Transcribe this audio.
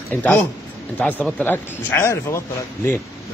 انت عايز تبطل اكل؟ مش عارف أبطل اكل. ليه؟